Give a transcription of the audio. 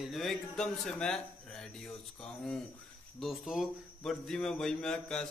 एकदम से मैं रेडी हो चुका हूँ। दोस्तों वर्दी में भाई मैं कैसा।